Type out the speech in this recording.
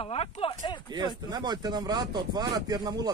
Ovako, Jeste, nemojte nam vrata otvarati jer nam ulazi.